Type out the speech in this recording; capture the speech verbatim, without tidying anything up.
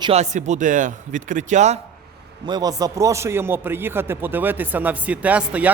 Часі буде відкриття. Ми вас запрошуємо приїхати, подивитися на всі тести. Як